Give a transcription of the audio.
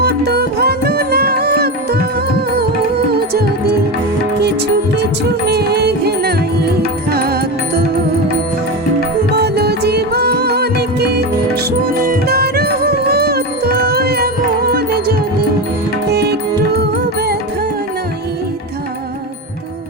কত ভালো লাগতো যদি কিছু কিছু মেঘ নাই থাকতো, বলো জীবন কি সুন্দর হতো এমন যদি একটু ব্যথা নাই থাকতো।